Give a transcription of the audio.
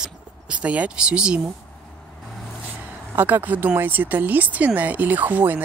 стоять всю зиму. А как вы думаете, это лиственная или хвойная?